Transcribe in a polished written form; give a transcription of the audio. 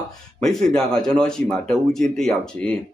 မိတ်ဆွေများကကျွန်တော်ရှိမှာတဦးချင်းတယောက်ချင်း။